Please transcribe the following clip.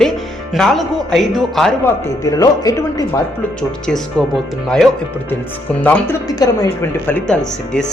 4, 5, 6వ తేదీలలో ఎటువంటి మార్పులు చోటు చేసుకోబోతున్నాయో ఇప్పుడు తెలుసుకుందాం. సంతృప్తికరమైనటువంటి ఫలితాలు.